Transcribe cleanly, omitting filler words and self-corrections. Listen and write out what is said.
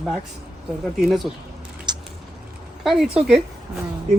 Max तर का तीनच होते. काय, it's okay.